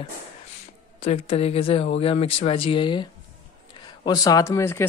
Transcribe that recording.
तो एक तरीके से हो गया मिक्स वेज ही है ये। और साथ में इसके।